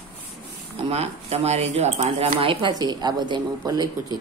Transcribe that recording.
આમાં તમારે જો આ પાંદડામાં આપ્યા છે, આ બધા એમાં ઉપર લખ્યું છે.